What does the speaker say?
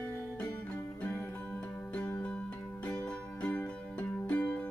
In the rain.